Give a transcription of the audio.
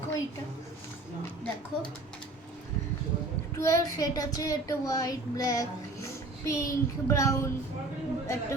এইটা দেখো, 12 সেট আছে, একটা white, black, pink, brown, একটা।